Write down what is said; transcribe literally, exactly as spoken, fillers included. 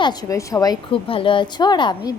আশা করি সবাই খুব ভালো আছো আর আমি।